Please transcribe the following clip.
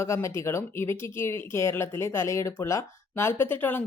കമ്മിറ്റികളും ഇവയ്ക്ക് കീഴിൽ കേരളത്തിലെ തലയെടുപ്പുള്ള 48ഓളം.